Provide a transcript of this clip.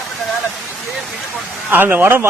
அந்த வடம்.